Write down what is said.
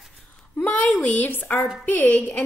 My leaves are big and